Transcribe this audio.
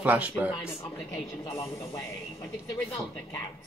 Flashbacks. Minor complications along the way, but it's the result that counts.